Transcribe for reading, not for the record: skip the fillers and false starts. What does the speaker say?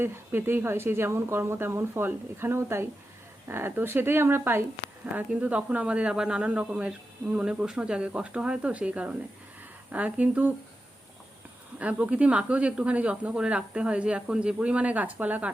পেতেই হয়, সে যেমন কর্ম তেমন ফল, এখানেও তাই। তো সেটাই আমরা পাই, কিন্তু তখন আমাদের আবার নানান রকমের মনে প্রশ্ন জাগে, কষ্ট হয় তো সেই কারণে। কিন্তু প্রকৃতি মাকেও যে একটুখানি যত্ন করে রাখতে হয়, যে এখন যে পরিমাণে গাছপালা।